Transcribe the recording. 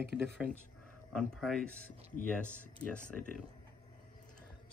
Make a difference on price? Yes, yes they do.